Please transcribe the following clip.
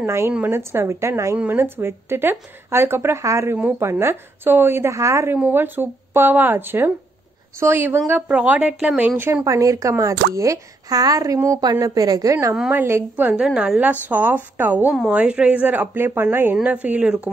9 minutes நான் விட்டேன். 9 minutes விட்டுட்டு அதுக்கப்புறம் ஹேர் ரிமூவ் பண்ணேன். ஸோ இது ஹேர் ரிமூவல் சூப்பராக ஆச்சு. ஸோ இவங்க ப்ராடக்டில் மென்ஷன் பண்ணியிருக்க மாதிரியே ஹேர் ரிமூவ் பண்ண பிறகு நம்ம லெக் வந்து நல்லா சாஃப்டாகவும் மாய்ஸ்சரைசர் அப்ளை பண்ணால் என்ன ஃபீல் இருக்குமோ.